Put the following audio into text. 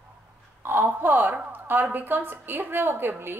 Offer or becomes irrevocably.